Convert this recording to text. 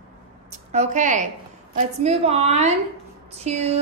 Okay, let's move on to